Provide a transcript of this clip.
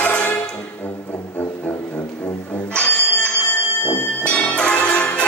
(no speech)